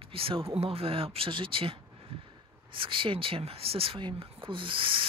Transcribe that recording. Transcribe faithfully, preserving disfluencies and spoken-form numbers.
Podpisał umowę o przeżycie z księciem, ze swoim kuz...